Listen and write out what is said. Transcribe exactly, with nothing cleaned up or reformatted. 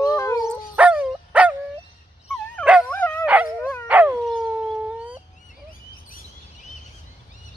(no speech)